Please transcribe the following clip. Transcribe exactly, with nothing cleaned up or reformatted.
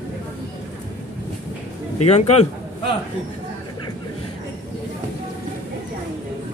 ठीक है अंकल। हाँ।